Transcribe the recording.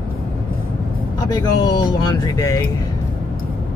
A big old laundry day.